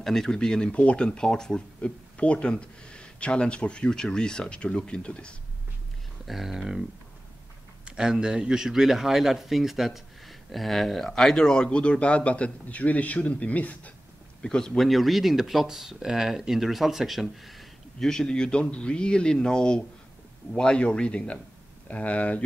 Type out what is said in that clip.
And it will be an important challenge for future research to look into this. And you should really highlight things that either are good or bad, but that really shouldn't be missed. Because when you're reading the plots in the results section, usually you don't really know why you're reading them.